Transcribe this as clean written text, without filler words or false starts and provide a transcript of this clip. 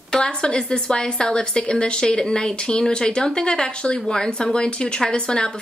The last one is this YSL lipstick in the shade 19, which I don't think I've actually worn, so I'm going to try this one out.